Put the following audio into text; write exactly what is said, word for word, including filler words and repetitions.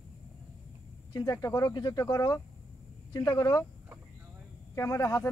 চিন্তা একটা করো, কিছু একটা করো, চিন্তা করো। ক্যামেরা হাতে।